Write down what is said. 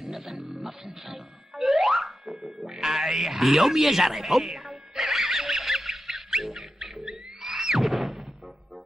Biom je za repom.